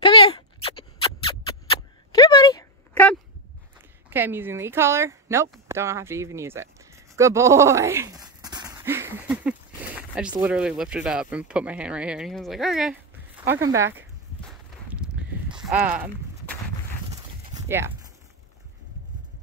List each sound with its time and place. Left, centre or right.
0.0 s a sound: centre
4.1 s a sound: centre
10.3 s speech: centre
13.9 s walk: centre
15.7 s speech: centre
17.6 s speech: centre